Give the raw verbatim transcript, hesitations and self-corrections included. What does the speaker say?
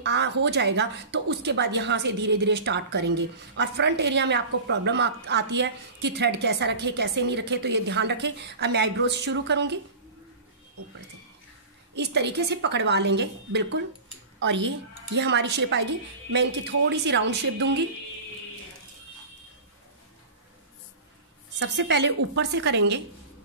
आ हो जाएगा तो उसके बाद यहाँ से धीरे धीरे स्टार्ट करेंगे। और फ्रंट एरिया में आपको प्रॉब्लम आ, आती है कि थ्रेड कैसा रखे कैसे नहीं रखे, तो ये ध्यान रखें। अब मैं आईब्रोज शुरू करूंगी, ऊपर से इस तरीके से पकड़वा लेंगे बिल्कुल, और ये ये हमारी शेप आएगी। मैं इनकी थोड़ी सी राउंड शेप दूंगी। सबसे पहले ऊपर से करेंगे।